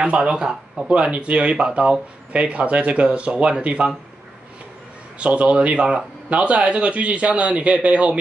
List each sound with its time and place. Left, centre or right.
0.0 s speech: right
0.8 s speech: right
5.2 s speech: right